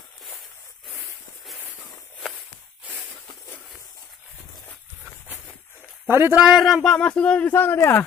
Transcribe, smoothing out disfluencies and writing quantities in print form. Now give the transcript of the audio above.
Tadi terakhir nampak Mas Tul di sana dia.